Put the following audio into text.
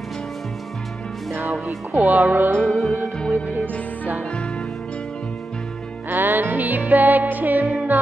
Now he quarreled with his son, and he begged him.